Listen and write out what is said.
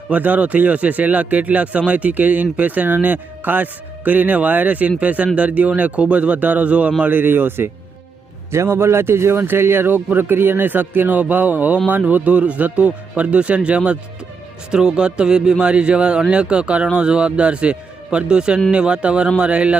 વધારો થયો છે. છેલ્લા કેટલાક સમયથી કે ઇન્ફેક્શન અને ખાસ કરીને વાયરસ ઇન્ફેક્શન દર્દીઓને ખૂબ જ વધારો જોવા મળી રહ્યો છે. જેમાં બદલાતી જીવનશૈલી, રોગ પ્રતિકારક શક્તિનો અભાવ, હવામાન, વધુ જતું પ્રદૂષણ જેમ સ્ત્રોતગત બીમારી જેવા અનેક કારણો જવાબદાર છે. પ્રદૂષણની વાતાવરણમાં રહેલા.